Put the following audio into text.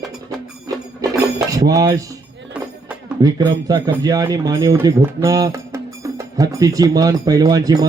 श्वास, विक्रमचा कब्जा आणि मानेवरती घुटना, हत्तीची मान, पैलवानची मान.